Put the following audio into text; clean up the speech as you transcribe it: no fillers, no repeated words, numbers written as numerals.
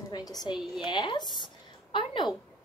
I'm going to say yes or no.